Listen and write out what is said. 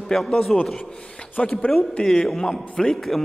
Perto das outras. Só que para eu ter uma